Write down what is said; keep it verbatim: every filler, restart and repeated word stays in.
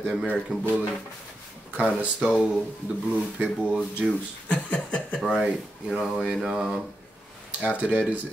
The American Bully kind of stole the blue pit bull's juice, right? You know, and um, after that, is.